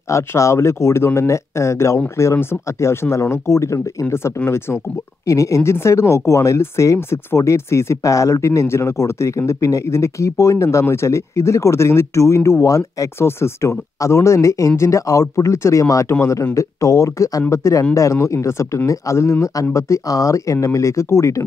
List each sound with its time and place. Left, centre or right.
0.1 s speech: left
5.2 s speech: left
5.6 s speech: left
13.2 s speech: left
16.5 s speech: left